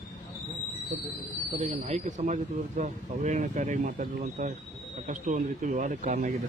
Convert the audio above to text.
Sir, ಈಗ ನಾಯಕ ಸಮಾಜದ ವಿರುದ್ಧ ಅವಹೇಳನಕಾರಿಯಾಗಿ ಮಾತಾಡಿರುವಂಥ ಸಾಕಷ್ಟು ಒಂದು ರೀತಿ ವಿವಾದಕ್ಕೆ ಕಾರಣ ಆಗಿದೆ.